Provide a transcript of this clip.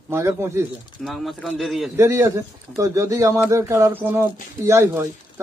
মাঘের 25-এ। মাঘ মাসে এখন দেরি আছে। দেরি আছে। তো যদি আমাদের কাড়ার কোনো ইয়াই হয়।